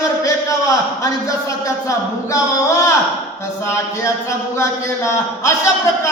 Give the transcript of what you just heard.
फेकावा आणि जसा त्याचा भुगा व्हावा तसा आखियाचा भुगा केला. अशा प्रकारे.